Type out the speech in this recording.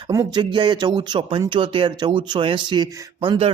અમુક જગ્યાએ 1475, 1480, 15.